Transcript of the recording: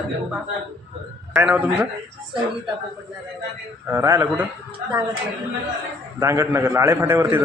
काय नाव तुमचं? संगीता पोपट. राहायला कुठं? दांगटनगरला, आळेफाट्यावरती.